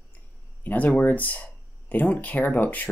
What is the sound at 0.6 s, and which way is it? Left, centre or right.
Speech, left.